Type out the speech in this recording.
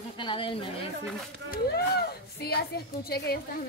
Saca la de él, me dice. Sí, así escuché que ya están.